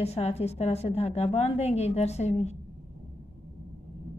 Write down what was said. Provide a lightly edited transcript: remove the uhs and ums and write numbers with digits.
साथ इस तरह से धागा बांध देंगे इधर से भी।